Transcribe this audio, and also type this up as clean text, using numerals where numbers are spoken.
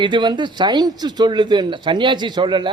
இது வந்து சயின்ஸ் சொல்லுது, சன்னியாசி சொல்லலை.